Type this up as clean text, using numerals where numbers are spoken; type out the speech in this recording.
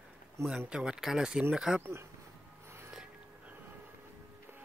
เมืองจังหวัดกาฬสินธุ์นะครับ